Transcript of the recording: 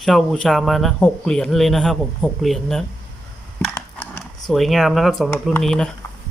เช่าบูชามานะ6เหรียญเลยนะครับผม6เหรียญนะ สวยงามนะครับสำหรับรุ่นนี้นะ